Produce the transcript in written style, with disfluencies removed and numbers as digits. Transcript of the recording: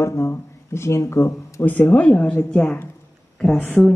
Жінку усього його життя, красуню.